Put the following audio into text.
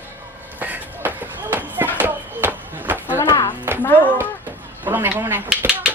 พอแล้วล่ะ มา คนลงไหนคนลงไหน